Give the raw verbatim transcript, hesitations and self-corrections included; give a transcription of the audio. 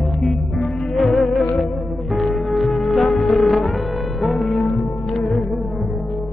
Ti smijeh, da prvo volim te.